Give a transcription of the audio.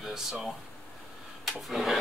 This, so hopefully you guys.